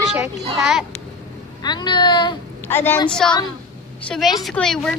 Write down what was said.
Check that. And then so basically we're